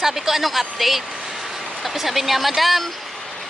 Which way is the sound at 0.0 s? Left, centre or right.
Centre.